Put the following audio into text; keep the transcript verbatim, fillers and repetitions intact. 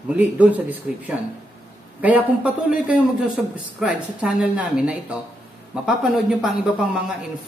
Muli, doon sa description. Kaya kung patuloy kayong magsusubscribe sa channel namin na ito, mapapanood nyo pa ang iba pang mga